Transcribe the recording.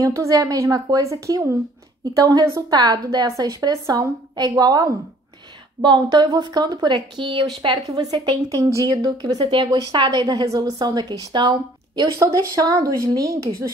Quintos é a mesma coisa que 1. Então, o resultado dessa expressão é igual a 1. Bom, então eu vou ficando por aqui. Eu espero que você tenha entendido, que você tenha gostado aí da resolução da questão. Eu estou deixando os links dos